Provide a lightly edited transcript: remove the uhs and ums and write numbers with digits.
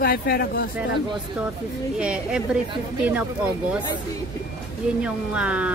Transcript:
Ferragosto. Ferragosto, yeah, every 15 of August. Yun yung